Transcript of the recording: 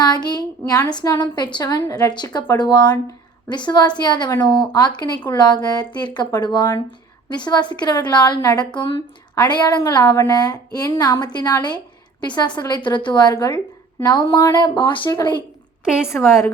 ஆகி ஞானஸ்நானம் பெற்றவன் இரட்சிக்கப்படுவான். விசுவாசியாதவனோ ஆக்கினைக்குள்ளாக தீர்க்கப்படுவான். விசுவாசிக்கிறவர்களால் நடக்கும் அடையாளங்களாவன: என் நாமத்தினாலே பிசாசுகளை துரத்துவார்கள், நவமான பாஷைகளை பேசுவார்கள்.